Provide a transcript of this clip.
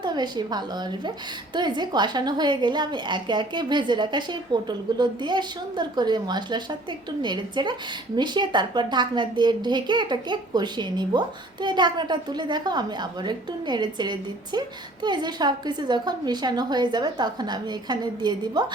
বেশি ভালো আসবে। তো এই যে কষানো হয়ে গেলে আমি একে একে ভেজে রাখা সেই পটলগুলো দিয়ে সুন্দর করে মশলার সাথে একটু নেড়ে চেড়ে মিশিয়ে তারপর ঢাকনা দিয়ে ঢেকে এটাকে কষিয়ে নিব। তো এই ঢাকনাটা তুলে দেখো আমি আবার একটু নেড়ে চেড়ে দিচ্ছি। তো এই যে সব কিছু যখন মিশানো হয়ে যাবে তখন আমি এখানে দিয়ে দিব।